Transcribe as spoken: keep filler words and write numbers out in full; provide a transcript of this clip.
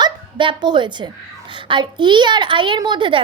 ব্যাপ্য হয়েছে। আর ই আর আই এর মধ্যে দেখো।